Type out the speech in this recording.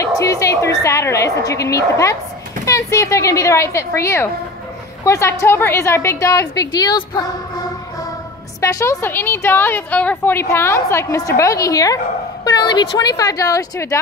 Tuesday through Saturday so that you can meet the pets and see if they're going to be the right fit for you. Of course, October is our Big Dogs, Big Deals special, so any dog that's over 40 pounds, like Mr. Bogey here, would only be $25 to adopt.